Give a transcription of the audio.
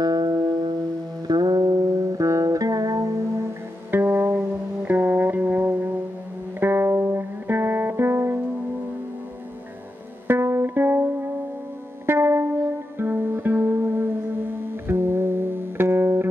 (no speech)